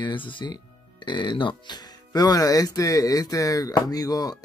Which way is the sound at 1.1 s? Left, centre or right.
Left.